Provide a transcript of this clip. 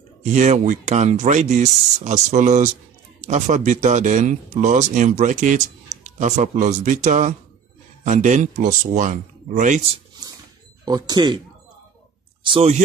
Here we can write this as follows: alpha beta, then plus in bracket alpha plus beta, and then plus 1, right? Okay, so here.